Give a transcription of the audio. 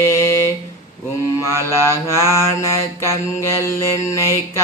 உம் அழகான கண்கள் என்னை.